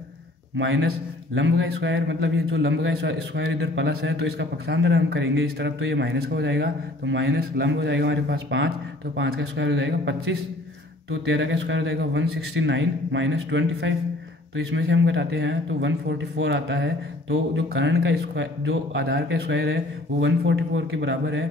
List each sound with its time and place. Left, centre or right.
0.6 s a man's voice: right